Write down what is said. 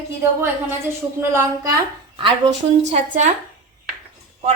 কি দেবো? এখানে আছে শুকনো লঙ্কা আর রসুন ছাঁচা।